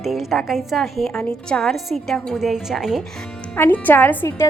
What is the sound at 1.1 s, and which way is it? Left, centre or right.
Speech, centre.